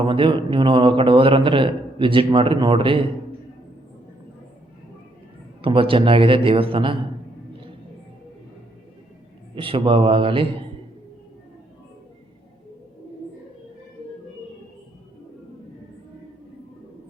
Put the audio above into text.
ಬಂದೆವು. ನೀವು ಆ ಕಡೆ ಹೋದ್ರಂದ್ರೆ ವಿಸಿಟ್ ಮಾಡಿರಿ, ನೋಡಿರಿ. ತುಂಬ ಚೆನ್ನಾಗಿದೆ ದೇವಸ್ಥಾನ. ಶುಭವಾಗಲಿ.